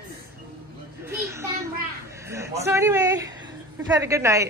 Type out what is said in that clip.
Keep them wrapped. So anyway, we've had a good night.